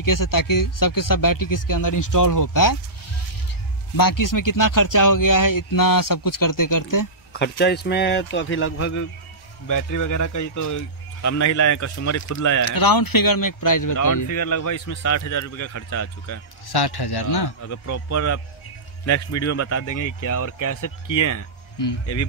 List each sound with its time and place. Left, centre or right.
0.0 s speech: left
3.9 s speech: left
7.3 s speech: centre; by 17.5 s left
17.6 s speech: left